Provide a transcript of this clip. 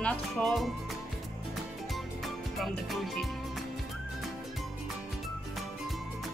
Not fall from the container.